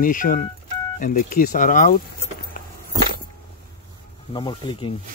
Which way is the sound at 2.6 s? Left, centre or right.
Left.